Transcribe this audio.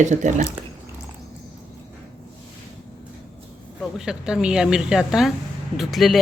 त्याला. बघू शकता, मी या मिरच्या आता धुतलेल्या.